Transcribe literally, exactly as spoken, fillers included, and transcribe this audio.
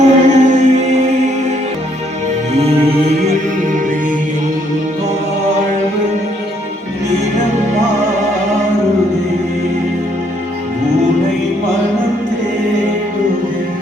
நீ இன்றி என் வாழ்வு நிறம் மாறுதே, உனை மனம் தேடுதே.